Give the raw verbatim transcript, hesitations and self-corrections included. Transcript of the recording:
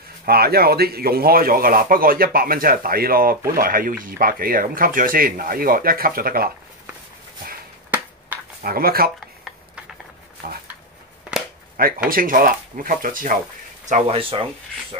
啊，因為我啲用開咗㗎啦，不過一百蚊真係抵咯，本來係要二百幾嘅，咁吸住佢先，嗱，呢個一吸就得㗎啦。啊，咁一吸，啊，係好清楚啦。咁吸咗之後，就係上上。